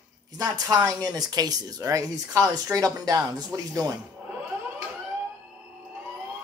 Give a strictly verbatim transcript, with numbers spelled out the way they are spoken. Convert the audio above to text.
He's not tying in his cases, all right? He's calling straight up and down. This is what he's doing.